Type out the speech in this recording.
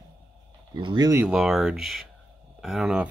Really large, I don't know if